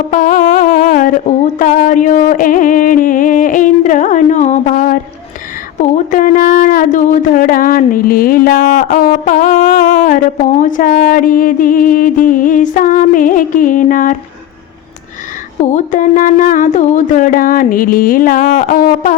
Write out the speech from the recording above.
અપાર, ઉતાર્યો એણે ઇન્દ્રનો ભાર. પૂતનાના દૂધડાની લીલા અપાર, પહોંચાડી દીધી સામે કિનાર. પૂતનાના દૂધડાની લીલા અપાર.